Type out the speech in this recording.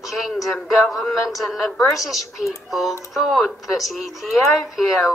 Kingdom government and the British people thought that Ethiopia